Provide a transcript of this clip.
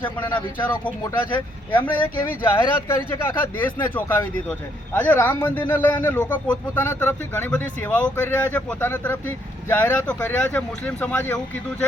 છે, પણ એના વિચારો ખૂબ મોટા છે. એમણે એક એવી જાહેરાત કરી છે કે આખા દેશને ચોંકાવી દીધો છે. આજે રામ મંદિરને લઈ અને લોકો પોતપોતાના તરફથી ઘણી બધી સેવાઓ કરી રહ્યા છે, પોતાના તરફથી જાહેરાતો કરી રહ્યા છે. મુસ્લિમ સમાજે એવું કીધું છે.